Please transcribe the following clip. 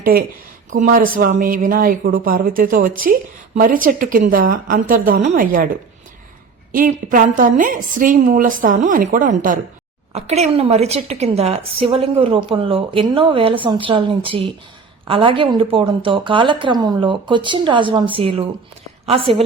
అంటే కుమారస్వామి, వినాయకుడు పార్వతితో వచ్చి మర్రి చెట్టు కింద అంతర్ధానం అయ్యాడు. ఈ ప్రాంతాన్నే శ్రీ మూలస్థానం అని కూడా అంటారు. అక్కడే ఉన్న మర్రి చెట్టు కింద శివలింగం రూపంలో ఎన్నో వేల సంవత్సరాల నుంచి అలాగే ఉండిపోవడంతో కాలక్రమంలో కొచ్చిన్ రాజవంశీయులు ఆ